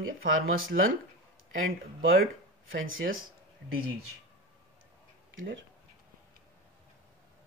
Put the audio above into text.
Farmer's lung and bird fancier's disease. Clear?